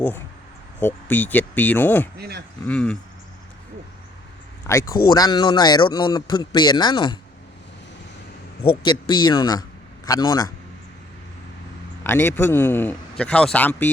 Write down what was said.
6 ปี 7 ปีหนู นี่นะ ไอ้คู่นั้นนู่นไอ้รถนู่นเพิ่งเปลี่ยนนะนู่น6-7 ปีนู่นนะคันนู่นนะ อันนี้เพิ่งจะเข้า3 ปี